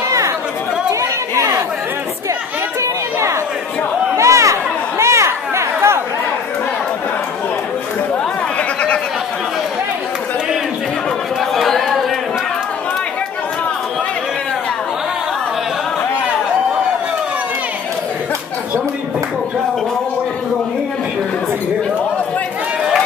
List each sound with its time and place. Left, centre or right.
1.3 s chatter: right
2.8 s a sound: right
4.2 s chatter: right
11.5 s chatter: centre